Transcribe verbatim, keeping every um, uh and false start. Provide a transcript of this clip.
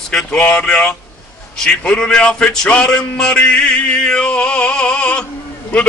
Născătoarea și pururea Fecioară Maria, cu